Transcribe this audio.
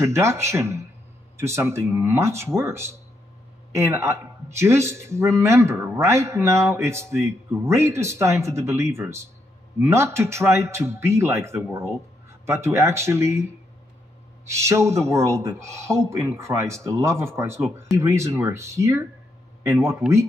Introduction to something much worse. And just remember, right now, it's the greatest time for the believers not to try to be like the world, but to actually show the world the hope in Christ, the love of Christ. Look, the reason we're here and what we